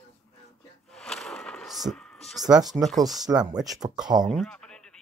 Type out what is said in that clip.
So that's Knuckles Slamwich for Kong.